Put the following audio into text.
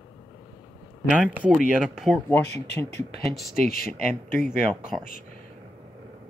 9:40 out of Port Washington to Penn Station, M3 rail cars.